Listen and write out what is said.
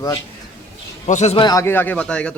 बाद प्रोसेस मैं आगे आगे बताएगा।